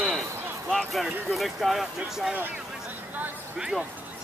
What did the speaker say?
A lot better. Here we go. Next guy up. Next guy up. Here we go.